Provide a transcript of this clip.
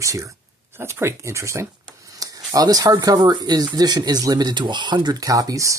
Here. So that's pretty interesting. This hardcover edition is limited to 100 copies.